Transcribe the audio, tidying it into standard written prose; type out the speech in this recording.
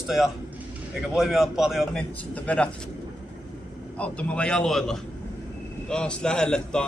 Ja eikä voimia paljon, niin sitten vedät auttamalla jaloilla taas lähelle.